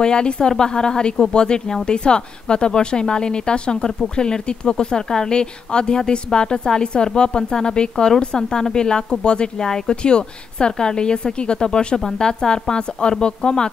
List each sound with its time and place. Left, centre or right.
0.0 s a woman's voice: left